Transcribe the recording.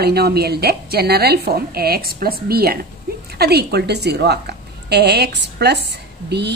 പോളിനോമിയലിന്റെ general form ax plus b ആണ്. അത് equal to 0 ആക്കാം. A x plus b.